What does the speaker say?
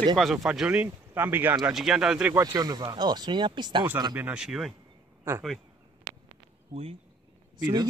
Questi qua sono fagiolini rampicani, la chianta 3-4 giorni fa. Oh, sono in appistati. Mo stanno bene nascendo, eh. Ah. Ui. Ui. Sono.